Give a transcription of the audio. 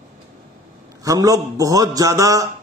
हम लोग बहुत ज्यादा।